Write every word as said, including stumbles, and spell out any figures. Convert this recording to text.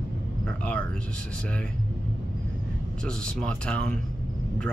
Or ours, just to say. It's just a small town.